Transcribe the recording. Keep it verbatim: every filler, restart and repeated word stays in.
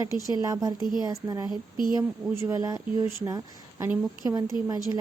साठीचे लाभार्थी हे असणार आहेत पी एम उज्ज्वला योजना आणि मुख्यमंत्री माझी.